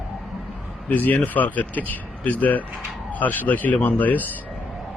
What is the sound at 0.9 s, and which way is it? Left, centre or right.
Speech, left.